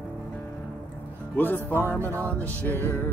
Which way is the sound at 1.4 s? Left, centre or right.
Left.